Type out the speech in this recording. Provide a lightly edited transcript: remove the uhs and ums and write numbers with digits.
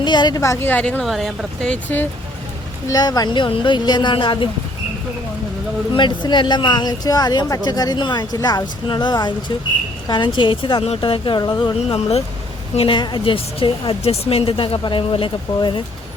വണ്ടി കയറിയിട്ട് ബാക്കി കാര്യങ്ങൾ പറയാം. പ്രത്യേകിച്ച് ഇല്ല, വണ്ടി ഉണ്ടോ ഇല്ല എന്നാണ് ആദ്യം. മെഡിസിൻ എല്ലാം വാങ്ങിച്ചു. അധികം പച്ചക്കറിയൊന്നും വാങ്ങിച്ചില്ല, ആവശ്യത്തിനുള്ളത് വാങ്ങിച്ചു. കാരണം ചേച്ചി തന്നുവിട്ടതൊക്കെ ഉള്ളത് കൊണ്ട് നമ്മൾ ഇങ്ങനെ അഡ്ജസ്റ്റ്മെൻറ്റ് എന്നൊക്കെ പറയും പോലെയൊക്കെ പോകാൻ.